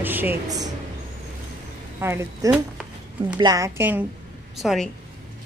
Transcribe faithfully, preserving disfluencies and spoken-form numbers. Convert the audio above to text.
Shades. அடுத்து black and sorry.